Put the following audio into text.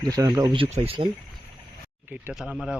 যেটা আমরা অভিযোগ পাইছিলাম। গেটটা তালা মারা।